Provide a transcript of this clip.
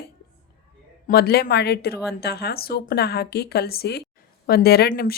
ಮೊದಲೇ ಮಾಡಿಟ್ಟಿರುವಂತಹ ಸೂಪ್ನ ಹಾಕಿ ಕಲಸಿ ಒಂದೆರಡು ನಿಮಿಷ.